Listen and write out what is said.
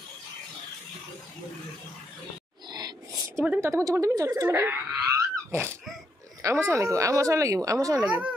ଚିମୁଡ଼ି ଦେମି ତତେ, ମୁଁ ଚିମୁଡ଼ି ଦେମି, ତତେ ଚିମୁଡ଼ି ଦେମି। ଆଉ ମସଲା ଲାଗିବ, ଆଉ ମସଲା ଲାଗିବ, ଆଉ ମସଲା ଲାଗିବ।